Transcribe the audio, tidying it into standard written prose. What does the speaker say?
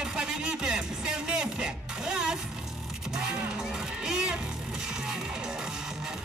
Победителем. Все вместе. Раз. И.